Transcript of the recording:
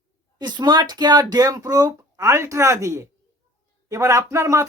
Smart care damp proof ultra দিয়ে। এবার আপনার মাথা।